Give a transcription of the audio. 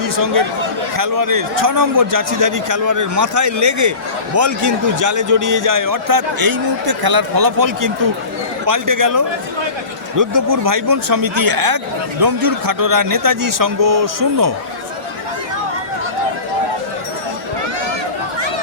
সঙ্গের খেলোয়াড়ের 6 নম্বর জার্সিধারী খেলোয়াড়ের মাথায় লেগে বল কিন্তু জালে জড়িয়ে যায়। অর্থাৎ এই মুহূর্তে খেলার ফলাফল কিন্তু পাল্টে গেল। রুদ্রপুর ভাইবোন সমিতি 1, ডোমজুড় খাটোরা নেতাজি সংঘ 0।